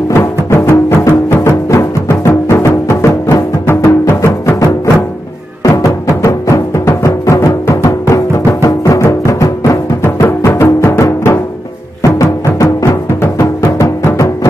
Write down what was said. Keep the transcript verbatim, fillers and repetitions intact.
(no speech)